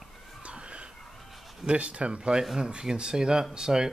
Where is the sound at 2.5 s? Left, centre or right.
Right.